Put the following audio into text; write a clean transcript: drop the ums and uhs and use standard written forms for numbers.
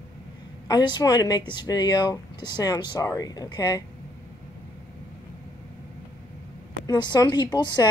I just wanted to make this video to say I'm sorry, okay? Now, some people